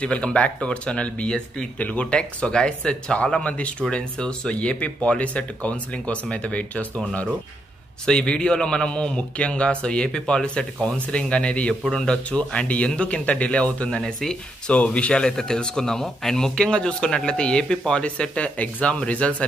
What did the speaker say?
Welcome back to our channel BST Telugu Tech. So guys, చాలా మంది students so AP POLYCET counselling కోసం అయితే wait చేస్తూ ఉన్నారు. సో ఈ వీడియోలో మనము ముఖ్యంగా so AP POLYCET counselling అనేది ఎప్పుడు ఉండొచ్చు అండ్ ఎందుకు ఇంత డిలే అవుతుంది అనేసి సో విషయాలు అయితే తెలుసుకుందాము. అండ్ ముఖ్యంగా చూసుకున్నట్లయితే AP POLYCET exam results.